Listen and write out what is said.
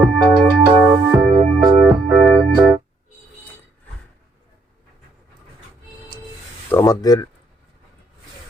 তো আমাদের।